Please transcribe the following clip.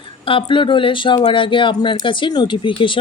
Upload হলে সবার আগে আপনার কাছে নোটিফিকেশান।